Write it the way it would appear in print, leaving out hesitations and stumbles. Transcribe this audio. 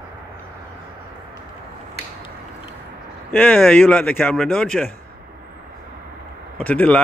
Yeah, you like the camera, don't you? What a delight.